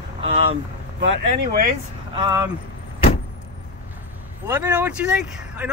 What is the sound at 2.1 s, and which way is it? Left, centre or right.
Speech, centre.